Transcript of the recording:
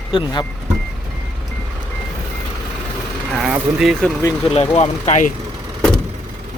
ขึ้นครับ หาพื้นที่ขึ้นวิ่งขึ้นเลยเพราะว่ามันไกล